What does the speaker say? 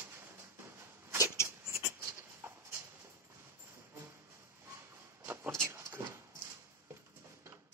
Там квартира открыта.